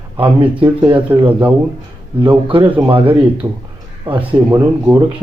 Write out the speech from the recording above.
आम्ही तीर्थयात्रेला जाऊन लवकरच माघारी येतो, असे म्हणून गोरक्ष.